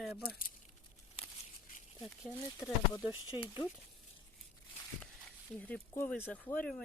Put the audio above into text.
Треба. Таке не треба. Дощі йдуть. І грибкові захворювання.